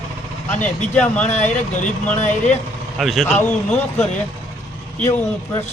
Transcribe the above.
અને બીજા માણા આયરે, ગરીબ માણા આયરે આવી આવું ન કરે એવું હું પ્રશ્ન.